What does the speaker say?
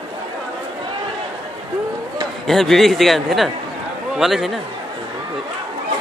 यहाँ भिडियो खिचेको थिएन, वालै छैन।